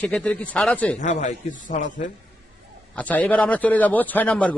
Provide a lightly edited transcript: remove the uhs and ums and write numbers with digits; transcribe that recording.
সেক্ষেত্রে কি ছাড় আছে? হ্যাঁ ভাই, কিছু ছাড় আছে। আচ্ছা, এবার আমরা চলে যাব 6 নম্বর।